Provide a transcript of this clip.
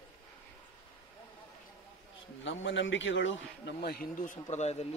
ನಮ್ಮ ನಂಬಿಕೆಗಳು ನಮ್ಮ ಹಿಂದೂ ಸಂಪ್ರದಾಯದಲ್ಲಿ.